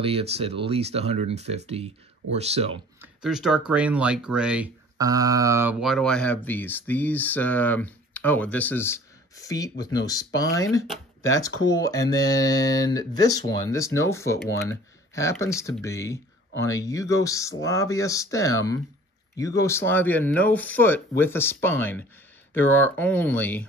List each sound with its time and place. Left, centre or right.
0.0 s speech: right
3.0 s speech: centre